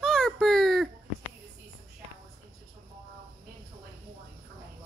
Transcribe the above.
Harper. We'll continue to see some showers into tomorrow, mid to late morning for many.